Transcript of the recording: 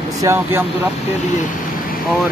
सयाहों की आमदोरफ्त के लिए। और।